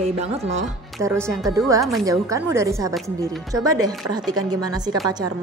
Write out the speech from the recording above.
Banget loh. Terus yang kedua, menjauhkanmu dari sahabat sendiri. Coba deh perhatikan gimana sikap pacarmu.